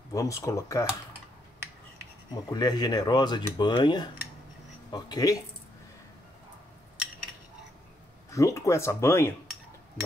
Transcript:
Vamos colocar uma colher generosa de banha, ok? Junto com essa banha,